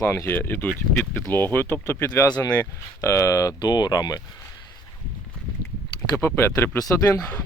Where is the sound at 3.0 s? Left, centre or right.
Left.